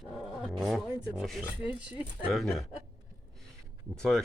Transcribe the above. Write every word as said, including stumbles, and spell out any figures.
O, Słońce przecież świeci. Pewnie. Co, jak